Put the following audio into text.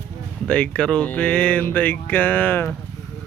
Daig ka, Ruben. Daig ka.